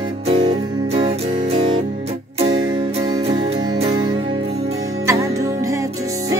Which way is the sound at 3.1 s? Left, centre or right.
Right.